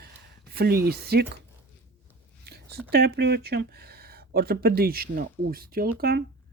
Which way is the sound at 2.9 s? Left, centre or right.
Right.